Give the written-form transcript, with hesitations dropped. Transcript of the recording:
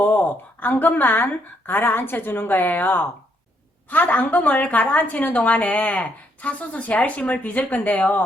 앙금만 가라앉혀 주는 거예요. 팥 앙금을 가라앉히는 동안에 차수수 새알심을 빚을 건데요.